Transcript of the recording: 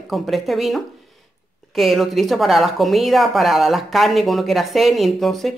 Compré este vino que lo utilizo para las comidas, para las carnes que uno quiere hacer, y entonces.